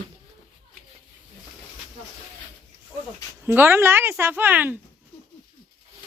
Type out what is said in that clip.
গরম লাগে সাফান।